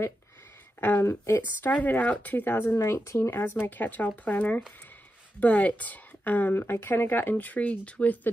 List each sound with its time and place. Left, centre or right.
0.7 s a woman's voice: left
2.8 s a woman's voice: left; by 8.3 s centre